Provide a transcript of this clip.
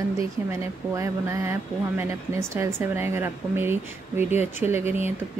देखिए मैंने पोहा बनाया है। पोहा मैंने अपने स्टाइल से बनाया। अगर आपको मेरी वीडियो अच्छी लग रही है तो।